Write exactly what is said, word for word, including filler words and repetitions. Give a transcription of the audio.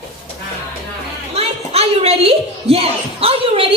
ไหม Are you ready? Yes. Are you ready?